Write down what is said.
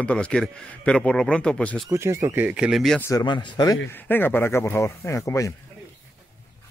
Las quiere. Pero por lo pronto, pues escuche esto que le envían sus hermanas, ¿sale? Sí. Venga para acá, por favor. Venga, acompáñenme.